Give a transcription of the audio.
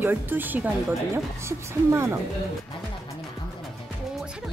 12시간이거든요. 13만원.